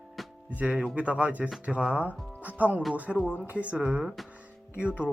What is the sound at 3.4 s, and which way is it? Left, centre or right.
Speech, right.